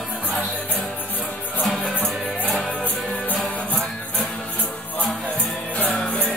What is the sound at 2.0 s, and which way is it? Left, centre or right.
Music, centre.